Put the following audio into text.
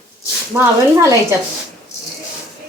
मावण झाला याच्यात.